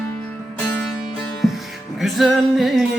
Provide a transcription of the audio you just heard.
Güzelliği.